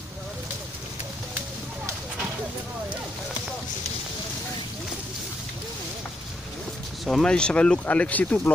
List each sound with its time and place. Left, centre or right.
7.1 s speech: centre